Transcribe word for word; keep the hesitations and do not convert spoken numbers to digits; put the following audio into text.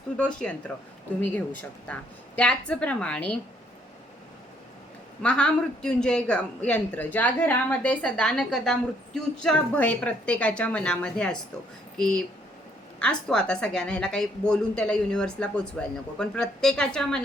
वास्तुदोष यंत्र तुम्ही घेऊ शकता. त्याचप्रमाणे महामृत्युंजय ग यंत्र, ज्या घरामध्ये सदा न कदा मृत्यूचा भय प्रत्येकाच्या मनामध्ये असतो की असतो, आता सगळ्यांना ह्याला काही बोलून त्याला युनिव्हर्सला पोचवायला नको, पण प्रत्येकाच्या मनात.